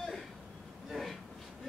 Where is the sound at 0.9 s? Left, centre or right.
Centre.